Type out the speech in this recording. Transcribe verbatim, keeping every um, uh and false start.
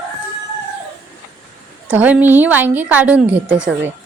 तर हय मी ही वांगी काढून घेते सगळी.